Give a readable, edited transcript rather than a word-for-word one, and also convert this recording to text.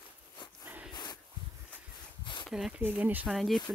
Telek végén is van egy épület.